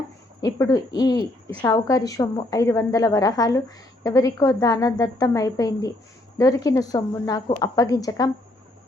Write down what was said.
ఇప్పుడు ఈ షావుకారి సొమ్ము 500 వరహాలు ఎవరికో దానదత్తమైపోయింది. దొరికిన సొమ్ము నాకు అప్పగించక.